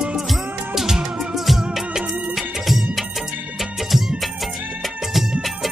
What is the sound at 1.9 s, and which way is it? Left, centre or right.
Music, centre.